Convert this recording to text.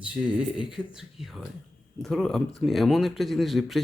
যে এক্ষেত্রে কি হয়, ধরো তুমি এমন একটা জিনিস রিপ্রেজেন্ট।